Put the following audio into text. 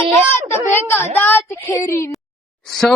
દાંત ભેગા દાંત ખેરી. સો.